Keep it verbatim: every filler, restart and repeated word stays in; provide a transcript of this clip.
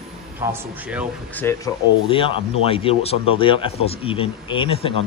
Parcel shelf, et cetera, all there. I've no idea what's under there, if there's even anything under.